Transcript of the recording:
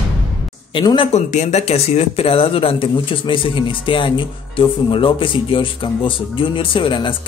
En una contienda que ha sido esperada durante muchos meses en este año, Teófimo López y George Kambosos Jr. se verán las